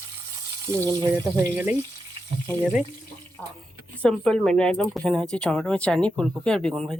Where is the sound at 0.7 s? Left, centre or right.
Centre.